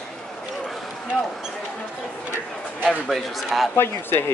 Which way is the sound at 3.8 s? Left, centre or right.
Left.